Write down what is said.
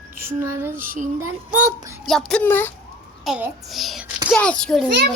Şunların şeyinden hop yaptın mı? Evet. Geç görelim.